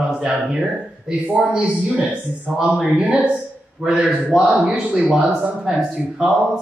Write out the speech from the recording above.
Cones down here. They form these units, these columnar units, where there's one, usually one, sometimes two cones.